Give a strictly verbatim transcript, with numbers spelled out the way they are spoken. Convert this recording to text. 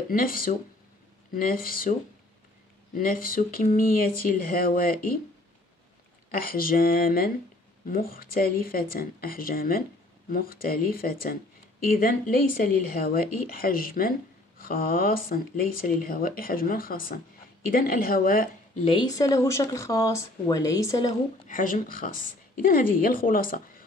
نفس نفس نفس كمية الهواء أحجاما مختلفة، أحجاما مختلفة. إذن ليس للهواء حجما خاصا، ليس للهواء حجما خاصا. إذن الهواء ليس له شكل خاص وليس له حجم خاص. إذن هذه هي الخلاصة.